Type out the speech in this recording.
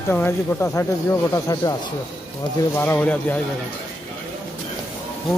ହେଇଛି, ଗୋଟା ସାଇଡ଼୍ ଯିବ, ଗୋଟା ସାଇଡ଼୍ ଆସିବ, ମଝିରେ ବାର ଭଳିଆ ଦିଆ ହେଇଛି। ଦେଖନ୍ତୁ।